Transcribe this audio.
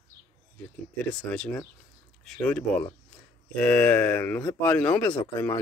Que interessante, né? Show de bola. Não repare não, pessoal, que a imagem.